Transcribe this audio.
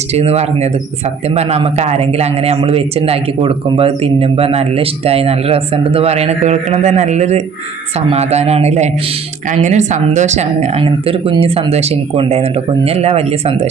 എന്ന് പറഞ്ഞത്. സത്യം പറഞ്ഞാൽ നമുക്ക് ആരെങ്കിലും അങ്ങനെ നമ്മൾ വെച്ചുണ്ടാക്കി കൊടുക്കുമ്പോൾ അത് തിന്നുമ്പോൾ നല്ല ഇഷ്ടമായി, നല്ല രസമുണ്ടെന്ന് പറയണ കേൾക്കണത് തന്നെ നല്ലൊരു സമാധാനമാണ് അല്ലേ? അങ്ങനെ ഒരു സന്തോഷമാണ്. അങ്ങനത്തെ ഒരു കുഞ്ഞു സന്തോഷം എനിക്കും ഉണ്ടായിരുന്നു കേട്ടോ. കുഞ്ഞല്ല, വലിയ സന്തോഷം.